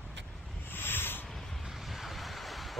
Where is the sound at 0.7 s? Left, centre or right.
Left.